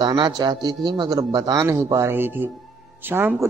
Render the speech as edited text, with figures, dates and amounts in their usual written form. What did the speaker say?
बताना चाहती थी मगर बता नहीं पा रही थी। शाम को।